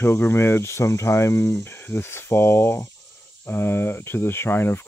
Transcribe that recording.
Pilgrimage sometime this fall to the Shrine of